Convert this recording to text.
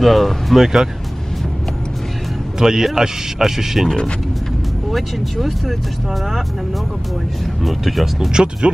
Да, ну и как? Твои ощущения? Очень чувствуется, что она намного больше. Ну, это ясно. Чё ты дергаешь?